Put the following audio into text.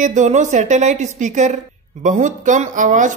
ये दोनों satellite speaker बहुत कम आवाज।